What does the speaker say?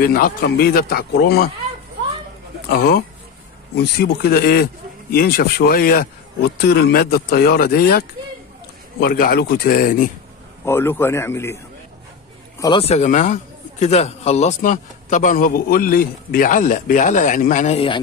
بنعقم بيه ده بتاع كورونا اهو، ونسيبه كده إيه ينشف شوية وتطير المادة الطيارة ديك، وارجع لكم تاني وأقول لكم هنعمل إيه. خلاص يا جماعة كده خلصنا. طبعا هو بيقول لي بيعلق يعني معناه إيه؟ يعني.